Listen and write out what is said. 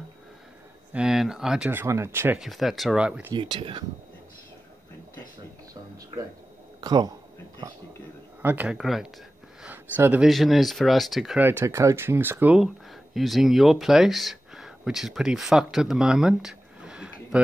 And I just want to check if that's all right with you two. That's fantastic. That sounds great. Cool. Fantastic, David. Okay, great. So the vision is for us to create a coaching school using your place, which is pretty fucked at the moment.